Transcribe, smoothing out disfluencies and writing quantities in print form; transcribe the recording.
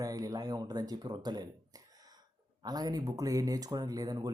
రాయాలి, ఇలాగే ఉంటుందని చెప్పి రుద్దలేదు. అలాగే నీ బుక్లో ఏం నేర్చుకోవడానికి లేదని కూడా.